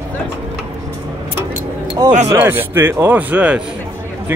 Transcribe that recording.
O żeż ty, o żeż.